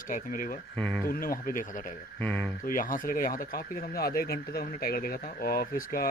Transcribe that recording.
आए थे मेरे बार, तो उनने वहाँ पे देखा था टाइगर। तो यहाँ से लेकर यहाँ तक काफी हमने आधे एक घंटे तक हमने टाइगर देखा था। और फिर इसका।